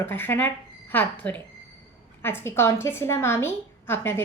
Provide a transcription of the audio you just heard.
প্রকাশনার হাত ধরে। আজকে কণ্ঠে ছিলাম আমি, আপনাদের।